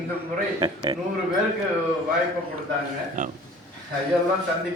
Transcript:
இந்த முறை 100 பேருக்கு வாய்ப்பை கொடுத்தாங்க. ஐயெல்லாம் சந்திக்க.